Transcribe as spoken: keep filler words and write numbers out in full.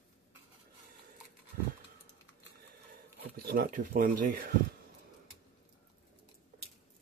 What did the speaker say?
Hope it's not too flimsy.